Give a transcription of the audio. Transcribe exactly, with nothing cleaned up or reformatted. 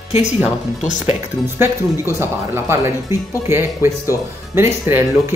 Che si chiama appunto Spectrum. Spectrum di cosa parla? Parla di Pippo, che è questo menestrello che